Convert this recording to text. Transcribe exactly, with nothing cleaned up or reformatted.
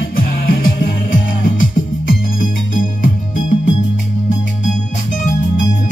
(no speech)